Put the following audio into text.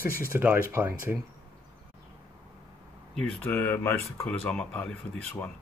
This is today's painting. Used most of the colours on my palette for this one.